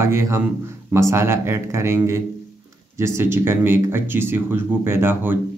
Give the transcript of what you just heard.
आगे हम मसाला ऐड करेंगे जिससे चिकन में एक अच्छी सी खुशबू पैदा हो।